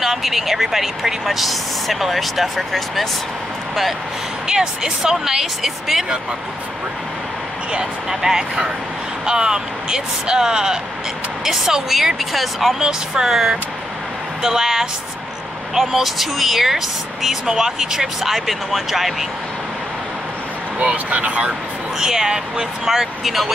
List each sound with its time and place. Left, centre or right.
0.0 s speech: centre
4.5 s speech: centre
8.1 s speech: centre
12.7 s speech: centre
20.8 s speech: right
21.9 s speech: centre